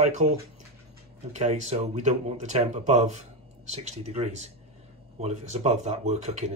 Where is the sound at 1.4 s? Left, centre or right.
Centre.